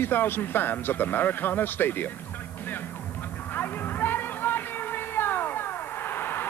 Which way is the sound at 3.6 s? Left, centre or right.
Left.